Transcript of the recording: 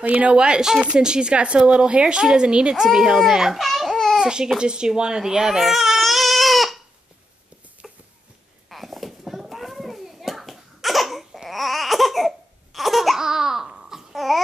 Well, you know what? Since she's got so little hair, she doesn't need it to be held in. So she could just do one or the other.